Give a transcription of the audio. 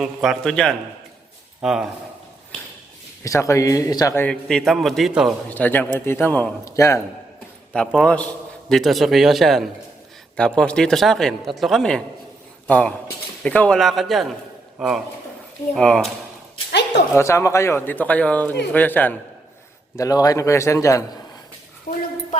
Kwarto dyan. Oh. Isa kay tita mo dito. Isa dyan kay tita mo. Dyan. Tapos, dito sa Kuya Sian. Tapos, dito sa akin. Tatlo kami. Oh. Ikaw, wala ka dyan. Oh. Oh. Ay, ito. Oh, sama kayo. Dito kayo ni Kuya Sian. Dalawa kayo ni Kuya Sian dyan. Hulog pa.